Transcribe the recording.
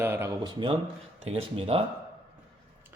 라고 보시면 되겠습니다.